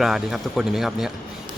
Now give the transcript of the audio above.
ลาดีครับทุกคนเห็นไหมครับเนี่ย